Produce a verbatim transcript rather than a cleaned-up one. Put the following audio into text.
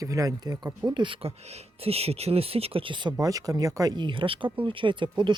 Гляньте, яка подушка. Це що, чи лисичка, чи собачка, м'яка іграшка, виходить. Подушка.